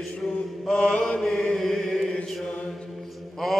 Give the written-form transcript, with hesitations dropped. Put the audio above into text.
Σου ανήσας.